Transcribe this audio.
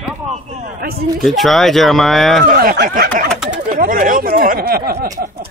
Good try, Jeremiah. Put a helmet on.